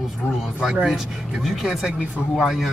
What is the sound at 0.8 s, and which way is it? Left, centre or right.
Speech, centre.